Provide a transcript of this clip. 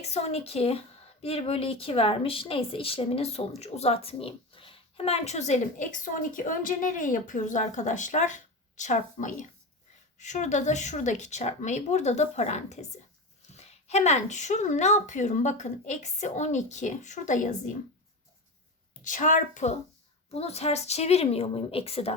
Eksi 12 1 bölü 2 vermiş. Neyse, işleminin sonucu, uzatmayayım. Hemen çözelim. Eksi 12 önce nereye yapıyoruz arkadaşlar? Çarpmayı. Şurada da şuradaki çarpmayı. Burada da parantezi. Hemen şunu ne yapıyorum? Bakın eksi 12 şurada yazayım. Çarpı, bunu ters çevirmiyor muyum eksiden?